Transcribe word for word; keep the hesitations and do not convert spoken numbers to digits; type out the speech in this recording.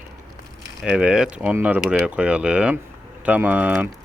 Evet, onları buraya koyalım. Tamam.